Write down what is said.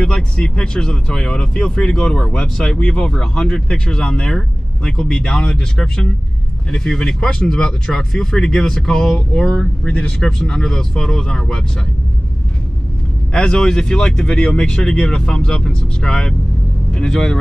If you'd like to see pictures of the Toyota, feel free to go to our website. We have over 100 pictures on there. Link will be down in the description. And if you have any questions about the truck, feel free to give us a call or read the description under those photos on our website. As always, if you like the video, make sure to give it a thumbs up and subscribe, and enjoy the